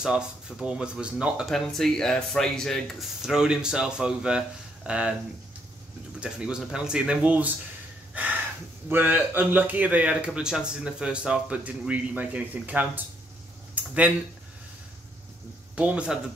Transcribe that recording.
Half for Bournemouth was not a penalty. Fraser throwing himself over. Definitely wasn't a penalty. And then Wolves were unlucky. They had a couple of chances in the first half, but didn't really make anything count. Then Bournemouth had the